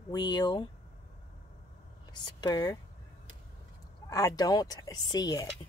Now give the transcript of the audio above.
Wheel, spur. I don't see it.